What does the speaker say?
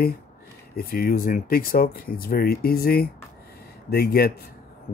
If you're using Pixhawk, it's very easy. They get